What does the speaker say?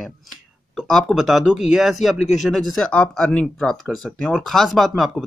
तो आपको बता दूं कि यह ऐसी एप्लीकेशन है जिसे आप अर्निंग प्राप्त कर सकते हैं। और ख़ास बात मैं आपको